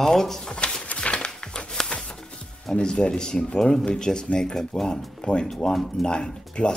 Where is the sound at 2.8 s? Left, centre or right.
Left.